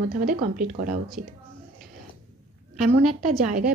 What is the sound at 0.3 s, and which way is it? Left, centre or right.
A woman's voice, right.